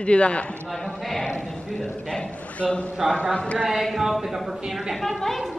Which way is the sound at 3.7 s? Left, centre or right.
Centre.